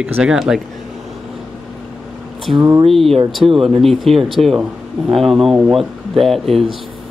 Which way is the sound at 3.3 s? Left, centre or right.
Centre.